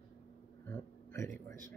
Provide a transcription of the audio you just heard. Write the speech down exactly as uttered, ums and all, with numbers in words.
Well, anyways.